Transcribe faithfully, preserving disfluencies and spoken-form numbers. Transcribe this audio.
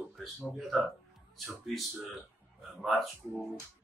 Operation हो गया था। छब्बीस मार्च को।